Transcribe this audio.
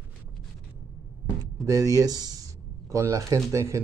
De 10 con la gente en general.